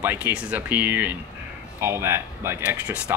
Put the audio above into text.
Bike cases up here and all that like extra stuff.